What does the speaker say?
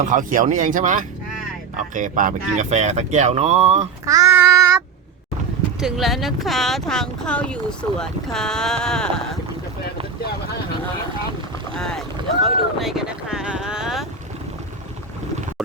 เขาเขียวนี่เองใช่ไหม ใช่ โอเคป่าไปกินกาแฟสักแก้วเนาะ ครับ ถึงแล้วนะคะทางเข้าอยู่สวนค่ะ กินกาแฟกันสักแก้วมาให้อาหารหมากัน ไปเดี๋ยวเข้าไปดูข้างในกันนะคะ